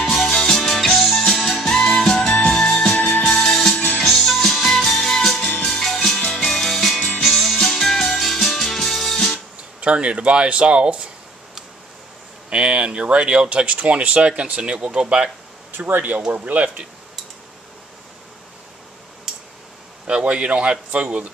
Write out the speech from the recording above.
Turn your device off, and your radio takes 20 seconds and it will go back to radio where we left it. That way you don't have to fool with it.